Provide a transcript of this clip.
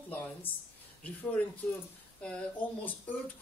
Lines referring to almost earth.